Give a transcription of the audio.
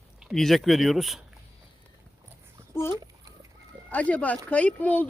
Yiyecek veriyoruz. Bu acaba kayıp mı oldu?